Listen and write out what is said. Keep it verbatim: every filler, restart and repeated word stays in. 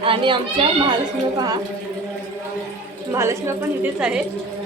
आणि आमच्या महालक्ष्मी पहा, महालक्ष्मी पण इथेच आहे.